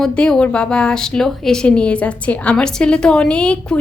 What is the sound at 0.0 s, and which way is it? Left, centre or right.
A woman's voice, centre.